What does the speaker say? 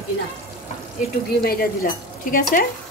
কিনা একটু ঘি মাইরা দিলাম, ঠিক আছে।